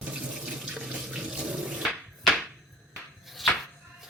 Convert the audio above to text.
(no speech)